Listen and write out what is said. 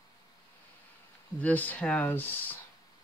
This has